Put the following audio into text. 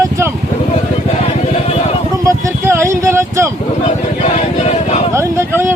லட்சம், குடும்பத்திற்கு 5 லட்சம். மறைந்த கலைஞர்.